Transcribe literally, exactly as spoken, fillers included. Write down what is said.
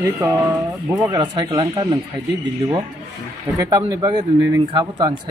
Eko bubagra sai klangkha nwng phaidi Delhi o. Hingke tamni bagui ringkha abo to ang.